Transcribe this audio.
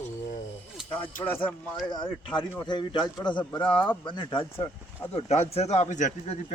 ઢાજ પડે છે મારે, અરે ઠારી નો થાય એવી ઢાજ પડે છે, બરાબર ને ઢાજ છે. આ તો ઢાજ છે તો આપણે ઝટી ઝટી.